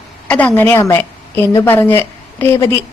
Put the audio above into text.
അതങ്ങനെ അമ്മേ എന്ന് പറഞ്ഞ് രേവതി.